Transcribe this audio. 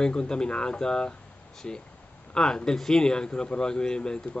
Incontaminata. Sì. Ah, delfini è anche una parola che mi viene in mente qua.